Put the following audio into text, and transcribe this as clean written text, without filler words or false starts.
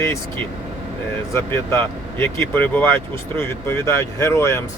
Поліцейські, зап'ята, які перебувають у строю, відповідають героям.